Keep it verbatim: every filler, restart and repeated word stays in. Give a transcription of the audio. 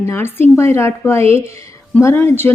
નરસિંહભાઈ રાઠવાએ મરણ.